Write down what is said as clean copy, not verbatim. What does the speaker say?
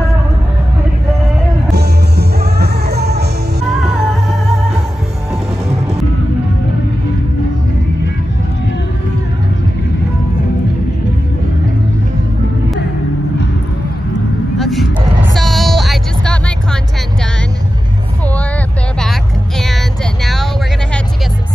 Okay, so I just got my content done for bareback, and now we're gonna head to get some